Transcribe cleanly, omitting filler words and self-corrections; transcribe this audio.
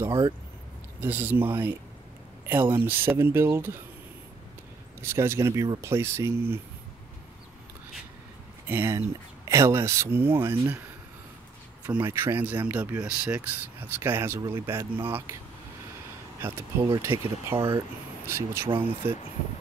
Art. This is my LM7 build. This guy's going to be replacing an LS1 for my Trans Am WS6. This guy has a really bad knock. Have to pull her, take it apart, see what's wrong with it.